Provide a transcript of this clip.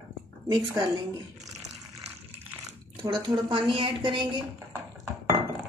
Mix कर लेंगे। थोड़ा थोड़ा पानी ऐड करेंगे।